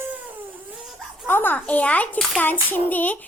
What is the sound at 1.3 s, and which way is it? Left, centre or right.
Speech, left.